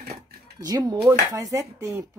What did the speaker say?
De molho faz é tempo.